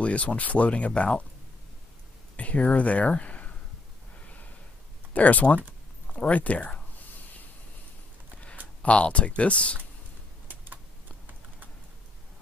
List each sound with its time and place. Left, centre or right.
0.0 s speech: left
2.3 s speech: left
5.1 s speech: left
8.8 s speech: left
10.5 s computer keyboard: right